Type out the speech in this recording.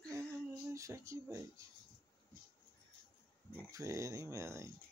Really shaky bake. You're pretty Millie.